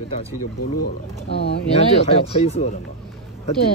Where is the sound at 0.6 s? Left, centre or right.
Left.